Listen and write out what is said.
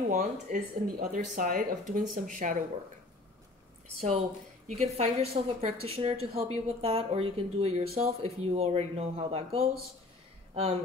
Want is in the other side of doing some shadow work. So you can find yourself a practitioner to help you with that, or you can do it yourself if you already know how that goes.